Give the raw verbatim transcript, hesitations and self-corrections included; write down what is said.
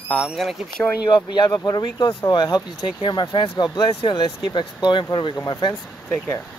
I'm gonna keep showing you off Villalba, Puerto Rico, so I hope you take care, my friends. God bless you, and let's keep exploring Puerto Rico, my friends. Take care.